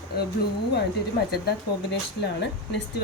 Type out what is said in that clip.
Blue and ഒരു magenta കോമ്പിനേഷനിലാണ്. Next.